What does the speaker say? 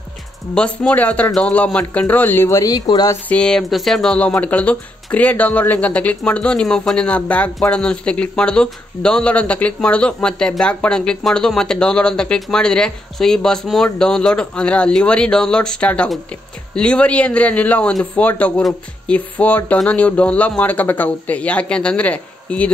Bus mode ಯಾವ ಥರ download ಮಾಡ್ಕೊಂಡ್ರು ಲಿವರಿ ಕೂಡ same to same download ಮಾಡ್ಕೊಳ್ಳೋದು. Create download link ಅಂತ ಕ್ಲಿಕ್ ಮಾಡೋದು, ನಿಮ್ಮ ಫೋನಿನ ಬ್ಯಾಕ್ ಬಟನ್ ಒಂದ್ಸತಿ ಕ್ಲಿಕ್ ಮಾಡೋದು, ಡೌನ್ಲೋಡ್ ಅಂತ ಕ್ಲಿಕ್ ಮಾಡೋದು, ಮತ್ತು back button click ಮಾಡೋದು, ಮತ್ತು ಡೌನ್ಲೋಡ್ ಅಂತ ಕ್ಲಿಕ್ ಮಾಡಿದರೆ ಸೊ ಈ bus mode download ಅಂದರೆ livery download start ಆಗುತ್ತೆ. ಲಿವರಿ ಅಂದರೆ ಏನಿಲ್ಲ, ಒಂದು ಫೋಟೋ ಗುರು. ಈ ಫೋಟೋನ ನೀವು ಡೌನ್ಲೋಡ್ ಮಾಡ್ಕೋಬೇಕಾಗುತ್ತೆ. ಯಾಕೆ ಅಂತಂದರೆ ಇದು.